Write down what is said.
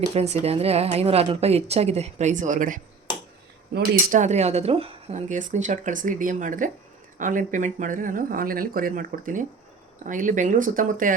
Difference ಇದೆ. ಅಂದರೆ 500-600 ರೂಪಾಯಿ ಹೆಚ್ಚಾಗಿದೆ ಪ್ರೈಸ್ ಹೊರಗಡೆ. ನೋಡಿ, ಇಷ್ಟ ಆದರೆ ಯಾವುದಾದ್ರೂ ನನಗೆ ಸ್ಕ್ರೀನ್ಶಾಟ್ ಕಳಿಸಿ, DM ಮಾಡಿದ್ರೆ, ಆನ್ಲೈನ್ ಪೇಮೆಂಟ್ ಮಾಡಿದ್ರೆ ನಾನು ಆನ್ಲೈನಲ್ಲಿ ಕೊರಿಯರ್ ಮಾಡಿಕೊಡ್ತೀನಿ. ಇಲ್ಲಿ ಬೆಂಗಳೂರು ಸುತ್ತಮುತ್ತ.